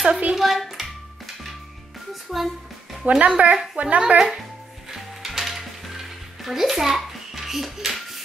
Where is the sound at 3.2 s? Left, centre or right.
Right.